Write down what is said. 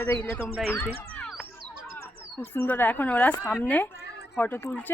দেখলে তোমরা এই যে খুব সুন্দর। এখন ওরা সামনে ফটো তুলছে।